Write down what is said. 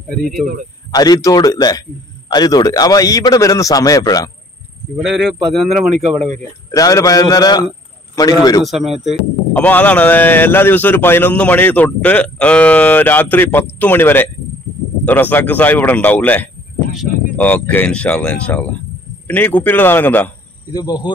അരീത്തോട്. അരീത്തോട് അല്ലേ? അരീത്തോട്. അപ്പൊ ഇവിടെ വരുന്ന സമയം എപ്പോഴാണ്? ഇവിടെ ഒരു 11:30 മണിക്ക് അവിടെ വരിക. രാവിലെ 11:30 മണിക്ക് വരും സമയത്ത്. അപ്പൊ അതാണ് എല്ലാ ദിവസവും ഒരു 11 മണി തൊട്ട് രാത്രി 10 മണി വരെ റസാഖ് സാഹിബ് ഇവിടെ ഉണ്ടാവും അല്ലേ? ഓക്കെ, ഇൻഷാല്ല ഇൻഷാല്ല. പിന്നെ ഈ കുപ്പിയിലുള്ള സാധനം എന്താ? ഇത്.